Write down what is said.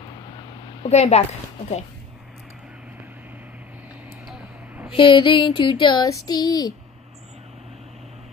Okay, I'm back. Okay. Heading to Dusty.